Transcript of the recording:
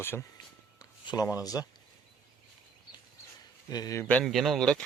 Sulamanızı. Ben genel olarak